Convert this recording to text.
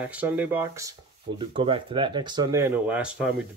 Sunday box. We'll go back to that next Sunday. I know last time we did